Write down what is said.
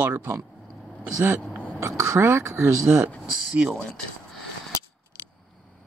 Water pump. Is that a crack or is that sealant?